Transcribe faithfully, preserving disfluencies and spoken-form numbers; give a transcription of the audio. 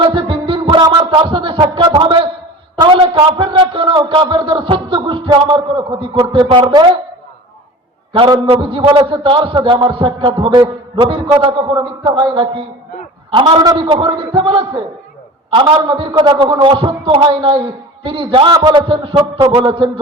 বলেছে তিন দিন পরে আমার তার সাথে সাক্ষাৎ হবে, তাহলে কাফেররা কেন, কাফেরদের সদ্য গোষ্ঠী আমার কোনো ক্ষতি করতে পারবে? কারণ নবীজি বলেছে তার সাথে আমার সাক্ষাৎ হবে। নবীর কথা কখনো মিথ্যা হয় নাকি? আমার নবী কখনো মিথ্যা বলেছে? আমার নবীর কথা কখনো অসত্য হয় নাই। তিনি যা বলেছেন সত্য বলেছেন।